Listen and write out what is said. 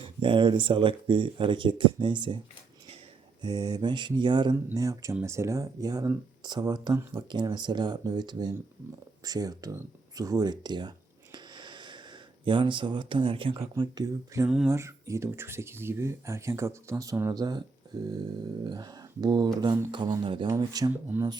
Yani öyle salak bir hareket. Neyse. Ben şimdi yarın ne yapacağım mesela? Yarın sabahtan bak yine mesela nöbeti benim şey yaptı, zuhur etti ya. Yarın sabahtan erken kalkmak gibi bir planım var. 7.30-8 gibi erken kalktıktan sonra da buradan kalanlara devam edeceğim. Ondan